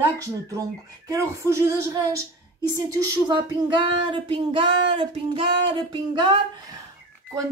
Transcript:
No tronco, que era o refúgio das rãs, e sentiu chuva a pingar, a pingar, a pingar, a pingar. Quando